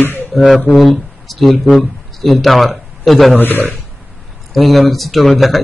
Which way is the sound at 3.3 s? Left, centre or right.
Left.